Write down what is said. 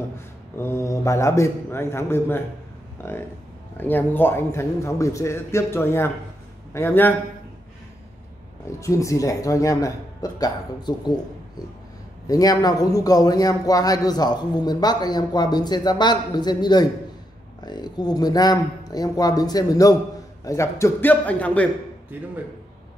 Bài lá bịp, anh Thắng bịp này. Đấy, anh em gọi anh Thắng bịp sẽ tiếp cho anh em nhá. Đấy, chuyên xì lẻ cho anh em này, tất cả các dụng cụ. Thì anh em nào có nhu cầu anh em qua hai cơ sở khu vực miền Bắc, anh em qua bến xe Giáp Bát, bến xe Mỹ Đình. Đấy, khu vực miền Nam anh em qua bến xe miền Đông. Đấy, gặp trực tiếp anh Thắng bịp. Tí nữa mình.